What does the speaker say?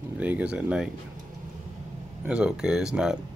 Vegas at night. It's okay. It's not.